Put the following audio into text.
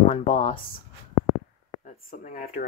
One boss. That's something I have to